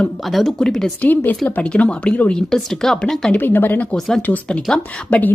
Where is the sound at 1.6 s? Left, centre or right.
Left.